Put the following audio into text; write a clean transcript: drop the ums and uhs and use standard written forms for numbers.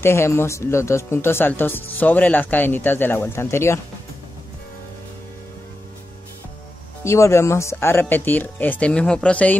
Tejemos los dos puntos altos sobre las cadenitas de la vuelta anterior. Y volvemos a repetir este mismo procedimiento.